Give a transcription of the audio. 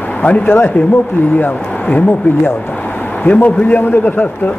आणि त्याला हेमोफिलिया होता. हेमोफिलियामध्ये कसं असतं?